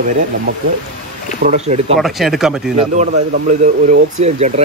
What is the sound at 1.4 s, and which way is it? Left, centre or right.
Speech, right.